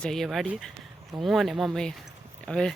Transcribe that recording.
જઈએ વાડીએ. તો હું અને મમ્મી હવે.